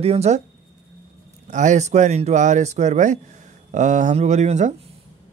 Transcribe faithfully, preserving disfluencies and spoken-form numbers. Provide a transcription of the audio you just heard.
कति हुन्छ? I square into R square by हाम्रो कति हुन्छ?